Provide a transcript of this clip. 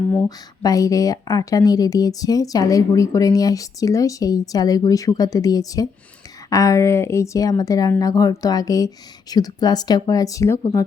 আম্মু বাইরে আটা নেড়ে দিয়েছে, চালের গুঁড়ি করে নিয়ে আসছিল, সেই চালের গুঁড়ি শুকাতে দিয়েছে। আর এই যে আমাদের রান্নাঘর তো আগে শুধু প্লাস্টার করা ছিল, কোনো।